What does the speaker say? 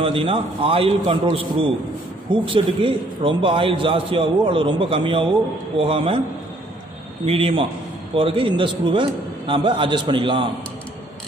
பார்த்தீங்கன்னா oil control screw. Hook செட்டுக்கு ரொம்ப ஆயில் ஜாஸ்தியாகவோ அல்லது ரொம்ப கம்மியாகவோ போகாமல் மீடியமாக போகிறதுக்கு இந்த ஸ்க்ரூவை நாம் அட்ஜஸ்ட் பண்ணிக்கலாம்.